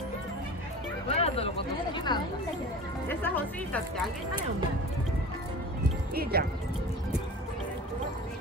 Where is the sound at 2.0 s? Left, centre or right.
Centre.